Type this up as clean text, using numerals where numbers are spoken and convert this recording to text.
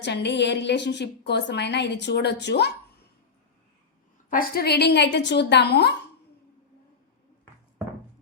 ఏ relationship కోసమైనా ఇది చూడొచ్చు. ఫస్ట్ రీడింగ్ అయితే చూద్దాము.